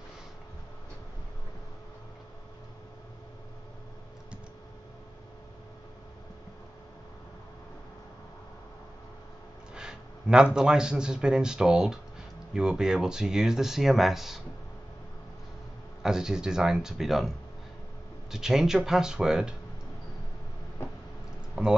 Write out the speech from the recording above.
Now that the license has been installed, you will be able to use the CMS as it is designed to be done. To change your password, on the